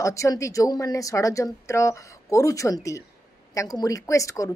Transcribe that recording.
ଅଛନ୍ତି, ଯେଉଁମାନେ ଷଡ଼ଯନ୍ତ୍ର କରୁଛନ୍ତି, ତାଙ୍କୁ ମୁଁ ରିକ୍ୱେଷ୍ଟ କରୁଛି।